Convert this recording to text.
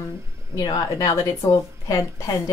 You know, now that it's all pandemic.